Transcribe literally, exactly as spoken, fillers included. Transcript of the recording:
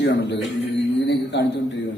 ആണല്ലോ, ഇങ്ങനെയൊക്കെ കാണിച്ചുകൊണ്ടിരിക്കുകയാണ്.